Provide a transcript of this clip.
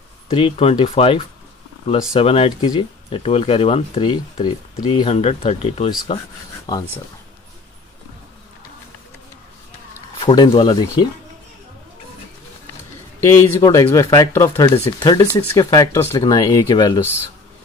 325 plus 7 add कीजिए, 12 carry 1 3 3 332 इसका answer. 14th वाला देखिए, a is equal to x by factor of 36, 36 के फैक्टर्स लिखना है a के वैल्यूज।